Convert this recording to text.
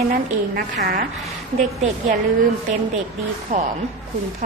นั่นเองนะคะ เด็กๆอย่าลืมเป็นเด็กดีของคุณพ่อ